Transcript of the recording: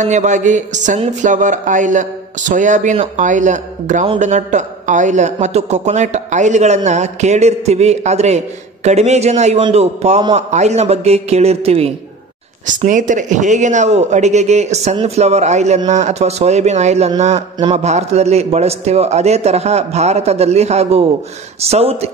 ಸಾಮಾನ್ಯವಾಗಿ sunflower oil, soybean oil, groundnut oil ಮತ್ತು coconut ಆಯಿಲ್ಗಳನ್ನು ಕೇಳಿರ್ತೀವಿ. ಆದರೆ ಕಡಿಮೆ ಜನ ಈ ಒಂದು ಪಾಮ್ ಆಯಿಲ್ನ ಬಗ್ಗೆ ಕೇಳಿರ್ತೀವಿ. ಸ್ನೇಹಿತರೆ, ಹೇಗೆ ನಾವು ಅಡಿಗೆಗೆ ಸನ್ಫ್ಲವರ್ ಆಯಿಲನ್ನು ಅಥವಾ ಸೋಯಾಬೀನ್ ಆಯಿಲನ್ನು ನಮ್ಮ ಭಾರತದಲ್ಲಿ ಬಳಸ್ತೇವೋ ಅದೇ ತರಹ ಭಾರತದಲ್ಲಿ ಹಾಗೂ ಸೌತ್